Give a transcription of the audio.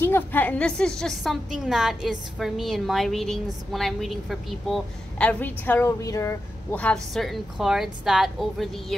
King of Pentacles, and this is just something that is for me in my readings when I'm reading for people. Every tarot reader will have certain cards that over the years.